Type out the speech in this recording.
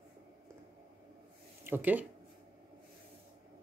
Okay.